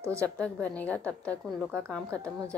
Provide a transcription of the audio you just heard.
तो जब तक बनेगा तब तक उन लोग का काम ख़त्म हो जाए।